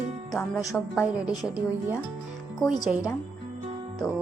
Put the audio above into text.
তো আমরা সবাই রেডি সেডি হইয়া কই যাইরাম? তো।